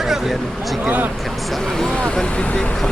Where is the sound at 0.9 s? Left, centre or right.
Right.